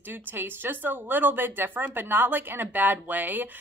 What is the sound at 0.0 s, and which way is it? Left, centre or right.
A woman's voice, right.